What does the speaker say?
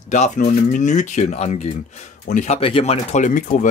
Darf nur ein Minütchen angehen. Und ich habe ja hier meine tolle Mikrowelle.